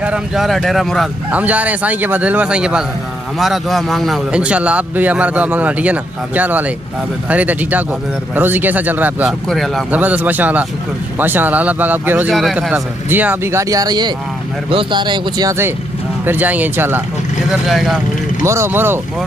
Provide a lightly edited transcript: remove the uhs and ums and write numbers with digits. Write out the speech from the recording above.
यार हम जा रहे हैं डेरा मुराद। हम जा रहे हैं साईं के पास, दिलबर साईं के पास। हमारा दुआ मांगना उधर। इंशाल्लाह आप भी हमारा दुआ मांगना, ठीक है ना? क्या हाल वाले? खैरियत है, ठीक ठाक हो? रोजी कैसा चल रहा है आपका? शुक्र है अल्लाह, जबरदस्त माशाअल्लाह माशाअल्लाह। अल्लाह पाक आपके रोजी में बरकत अता। जी हाँ, अभी गाड़ी आ रही है, दोस्त आ रहे हैं कुछ यहाँ से, फिर जाएंगे इंशाल्लाह। किधर जाएगा? मोरो मोरो।